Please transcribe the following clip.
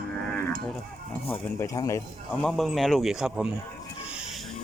ไปแล้วน้ำหอยเป็นไปทางไหนเอามาเบิ่งแม่ลูกอีกครับผมเนี่ย